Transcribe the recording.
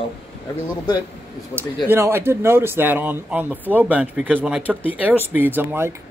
Every little bit is what they did. You know, I did notice that on the Flowbench, because when I took the air speeds, I'm like,